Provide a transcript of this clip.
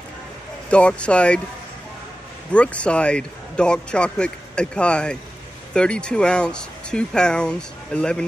Darkside, Brookside Dark Chocolate Acai, 32 ounce, 2 pounds, 11.